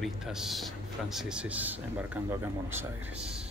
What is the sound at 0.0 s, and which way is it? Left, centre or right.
Speech, centre.